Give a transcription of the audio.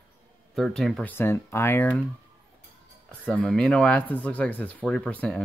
13% iron, some amino acids. Looks like it says 40%